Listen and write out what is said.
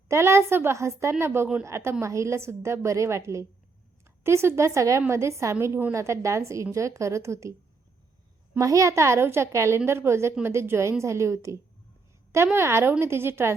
त्याला असं हसताना बघून आता माहीला सुद्धा बरे वाटले. ती सुद्धा सगळ्यांमध्ये सामील होऊन आता डान्स एन्जॉय करत होती. माही आता आरवच्या कॅलेंडर प्रोजेक्टमध्ये जॉईन झाली होती, त्यामुळे आरवने तिची.